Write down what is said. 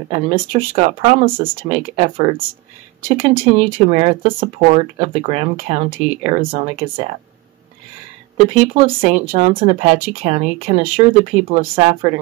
And Mr. Scott promises to make efforts to continue to merit the support of the Graham County, Arizona Gazette. The people of St. John's and Apache County can assure the people of Safford and